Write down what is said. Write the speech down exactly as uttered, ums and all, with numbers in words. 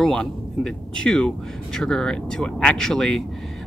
One, and then two, trigger it to actually.